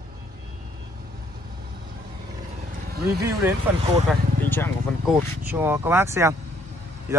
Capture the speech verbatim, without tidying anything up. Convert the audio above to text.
Review đến phần cột này, tình trạng của phần cột cho các bác xem. Thì